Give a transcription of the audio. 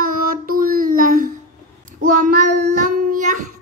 Lahu wa man lam.